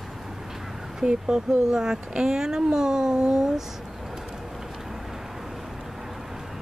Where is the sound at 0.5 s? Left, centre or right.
Centre.